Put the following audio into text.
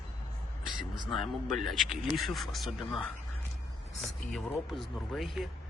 Всі ми знаємо болячки ліфів, особливо з Європи, з Норвегії.